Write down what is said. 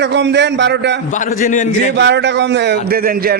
কম দেন, 12টা। 12 genuine. জি, 12টা কম দিয়ে দেন।